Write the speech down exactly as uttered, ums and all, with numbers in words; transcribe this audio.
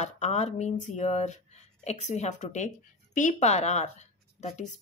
R means here x we have to take, P power r, that is